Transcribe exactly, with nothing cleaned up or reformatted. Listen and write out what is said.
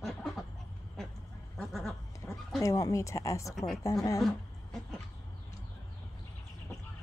They want me to escort them in.